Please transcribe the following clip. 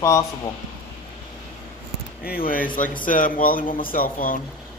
Possible. Anyways, like I said, I'm welding with my cell phone.